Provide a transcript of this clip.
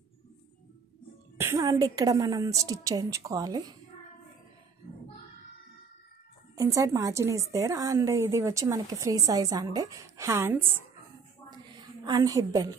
And ఇక్కడ మనం stitch చేయించుకోవాలి. Inside margin is there. And ఇది వచ్చి మనకి ఫ్రీ సైజ్ అండి. Hands and hip belt.